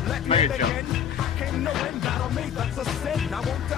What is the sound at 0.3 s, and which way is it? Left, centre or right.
Music, centre.